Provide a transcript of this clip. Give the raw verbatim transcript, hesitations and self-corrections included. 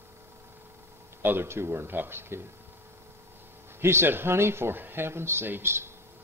Other two were intoxicated. He said, honey, for heaven's sakes,